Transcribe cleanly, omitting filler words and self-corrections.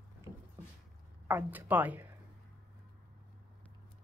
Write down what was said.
And bye.